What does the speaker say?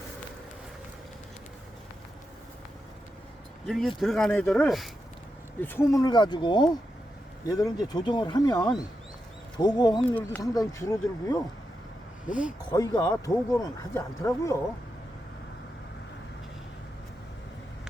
이렇게 들어간 애들을 소문을 가지고 얘들은 이제 조정을 하면 도고 확률도 상당히 줄어들고요. 너무 거의가 도고는 하지 않더라고요.